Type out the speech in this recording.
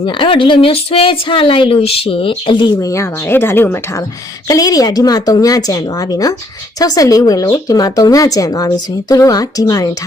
အဲ့တော့ဒီလိုမျိုးဆွဲချလိုက်လို့ရှိရင်အလီဝင်ရပါတယ်ဒါလေးကိုမှတ်ထားပါ။ကလေးတွေကဒီမှာ3ညကျန်သွားပြီနော်64ဝင်လို့ဒီမှာ3ညကျန်သွားပြီဆိုရင်သူတို့ကဒီမှာတင်ထား။